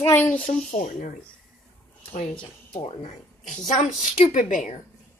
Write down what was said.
Playing some Fortnite. Playing some Fortnite. 'Cause I'm Stupid Bear.